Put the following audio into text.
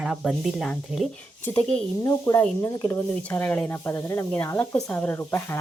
ಹಣ ಬಂದಿಲ್ಲ ಅಂಥೇಳಿ. ಜೊತೆಗೆ ಇನ್ನೂ ಕೂಡ ಇನ್ನೊಂದು ಕೆಲವೊಂದು ವಿಚಾರಗಳೇನಪ್ಪ ಅಂತಂದರೆ, ನಮಗೆ 4,000 ರೂಪಾಯಿ ಹಣ.